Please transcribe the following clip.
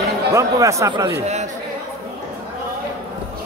Vamos conversar para ali.